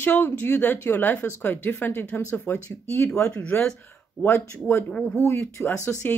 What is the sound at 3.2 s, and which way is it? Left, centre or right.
Speech, centre.